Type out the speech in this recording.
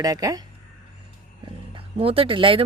ഇവിടെയൊക്കെ മൂത്തിട്ടില്ല. ഇത്.